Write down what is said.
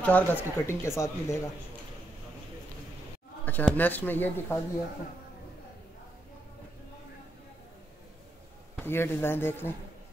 4 गज की कटिंग के साथ मिलेगा। अच्छा, नेक्स्ट में ये दिखा दिया आपको, ये डिज़ाइन देख लें।